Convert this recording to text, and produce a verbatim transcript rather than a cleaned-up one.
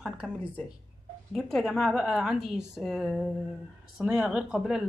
هنكمل إزاي. جبت يا جماعة بقى عندي صينية غير قابله.